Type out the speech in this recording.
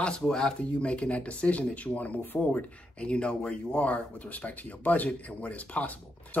Possible after you making that decision that you want to move forward and you know where you are with respect to your budget and what is possible. So